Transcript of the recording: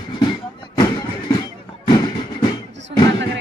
सुंदर लग रहा है।